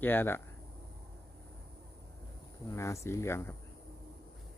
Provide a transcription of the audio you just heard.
แก่ละ ทุ่งนาสีเหลืองครับ